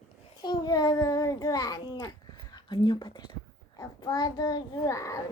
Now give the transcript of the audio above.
친구들도 안 나. 언니 오빠들도. 오빠들도 안.